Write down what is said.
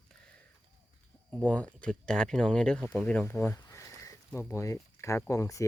บ่ถึกตาพี่น้องเนี่ยเด้อครับผมพี่น้องเพราะว่า บ่บ่อยขากล้องเสีย